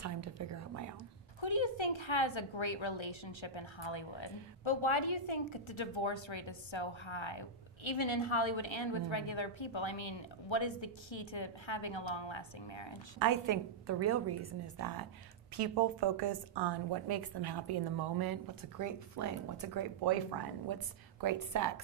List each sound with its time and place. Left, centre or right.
0.0 s a woman's voice: right
1.4 s a woman's voice: left
13.2 s a woman's voice: right
15.5 s a woman's voice: right